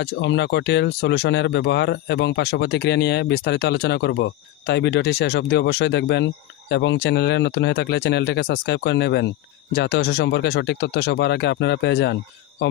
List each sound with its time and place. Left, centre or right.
0.0 s speech: left